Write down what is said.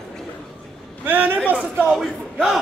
Man, they must have thought we forgot.